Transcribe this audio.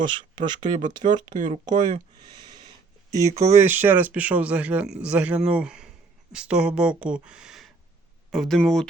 Прошкріб отверткою, рукою. І коли ще раз пішов, заглянув з того боку в димову.